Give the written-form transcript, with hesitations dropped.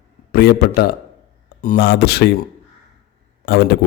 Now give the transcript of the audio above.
പ്രിയപ്പെട്ട നാദിർഷയും അവന്റെ.